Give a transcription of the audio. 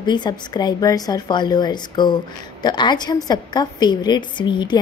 सभी सब्सक्राइबर्स और फॉलोअर्स को। तो आज हम सबका फेवरेट स्वीट।